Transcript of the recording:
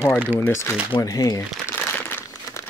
Hard doing this with one hand.